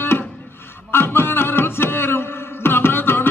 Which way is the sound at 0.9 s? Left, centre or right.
Left.